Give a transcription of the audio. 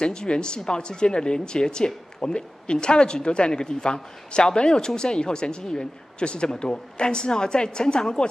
神经元细胞之间的连接键，我们的 intelligence 都在那个地方。小朋友出生以后，神经元就是这么多，但是啊，在成长的过程。